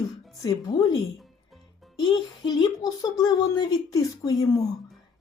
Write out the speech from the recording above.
Цибулі і хліб особливо не відтискуємо.